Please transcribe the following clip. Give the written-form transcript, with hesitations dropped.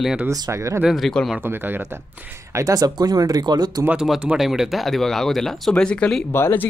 ಏನು ರಿಜಿಸ್ಟರ್ ಆಗಿದ್ರೆ ಅದನ್ನು ರೀಕಾಲ್ ಮಾಡ್ಕೊಬೇಕಾಗಿರುತ್ತೆ, ಆಯಿತಾ? ಸಬ್ ಕಾನ್ಷಿಯಸ್ ಮೈಂಡ್ ರೀಕಾಲು ತುಂಬ ತುಂಬ ತುಂಬ ಟೈಮ್ ಹಿಡಿಯುತ್ತೆ, ಅದು ಇವಾಗ ಆಗೋದಿಲ್ಲ. So basically biology.